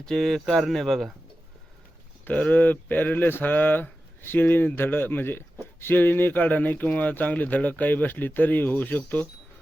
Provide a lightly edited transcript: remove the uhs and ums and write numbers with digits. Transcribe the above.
चे कारणे बघा. तर पॅरालिसिस हा शेळीने धडक, म्हणजे शेळीने काढाने किंवा चांगली धडक काही बसली तरी होऊ शकतो.